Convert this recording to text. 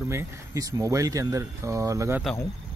मैं इस मोबाइल के अंदर लगाता हूँ।